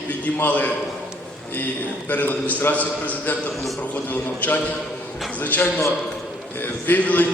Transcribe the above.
Піднімали і перед адміністрацією президента, коли проходило навчання. Звичайно, виявлені.